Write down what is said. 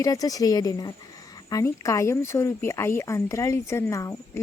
मंदिराचं श्रेय देणार आणि कायमस्वरूपी आई अंतराळीचं नाव.